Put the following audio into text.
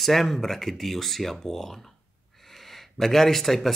Sembra che Dio sia buono. Magari stai